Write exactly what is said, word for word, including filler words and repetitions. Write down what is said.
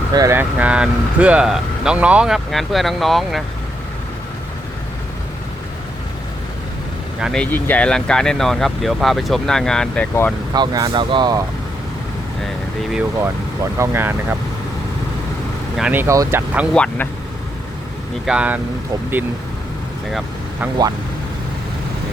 เพื่ออะไรนะงานเพื่อน้องๆครับ งานเพื่อน้องๆนะ งานนี้ยิ่งใหญ่อลังการแน่นอนครับ เดี๋ยวพาไปชมหน้างานแต่ก่อนเข้างานเราก็ เอ่อรีวิวก่อนก่อนเข้างานนะครับ งานนี้เขาจัดทั้งวันนะ มีการถมดิน นะครับทั้งวัน